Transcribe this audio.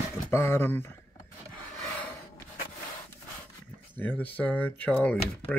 The bottom. The other side, Charlie.